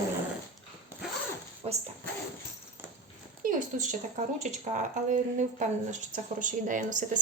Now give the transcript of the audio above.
Ось так. І ось тут ще така ручечка, але не впевнена, що це хороша ідея носити.